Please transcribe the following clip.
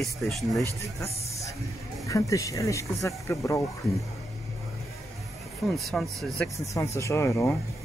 PlayStation Licht, das könnte ich ehrlich gesagt gebrauchen. Für 25, 26 Euro.